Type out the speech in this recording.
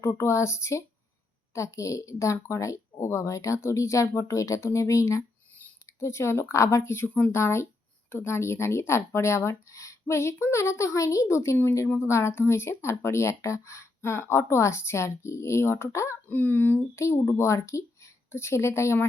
টোটো আসছে, তাকে দাঁড় করাই। ও বাবা, এটা তো রিজার্ভ অটো, এটা তো নেবেই না। তো চলো আবার কিছুক্ষণ দাঁড়াই। তো দাঁড়িয়ে দাঁড়িয়ে তারপরে আবার বেশিক্ষণ দাঁড়াতে হয়নি, 2-3 মিনিটের মতো দাঁড়াতে হয়েছে। তারপরেই একটা অটো আসছে আর কি। এই অটোটা তেই উঠবো আর কি। তো ছেলে তাই আমার।